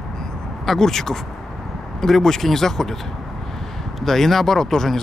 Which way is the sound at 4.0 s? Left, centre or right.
Centre.